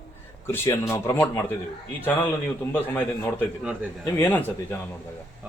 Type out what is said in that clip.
ಕೃಷಿಯನ್ನು ನಾವು ಪ್ರಮೋಟ್ ಮಾಡ್ತಿದ್ದೀವಿ. ಈ ಚಾನಲ್ ನೀವು ತುಂಬಾ ಸಮಯದಿಂದ ನೋಡ್ತಾ ಇದ್ದೀರಿ. ನೋಡ್ತಾ ಇದ್ದೇನೆ. ನಿಮ್ಗೆ ಏನು ಅನ್ಸುತ್ತೆ ಈ ಚಾನಲ್ ನೋಡಿದಾಗ?